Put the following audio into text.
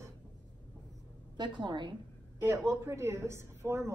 The chlorine. It will produce 4